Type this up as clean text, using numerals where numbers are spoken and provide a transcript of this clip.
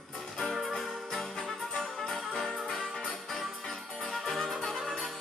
(no speech)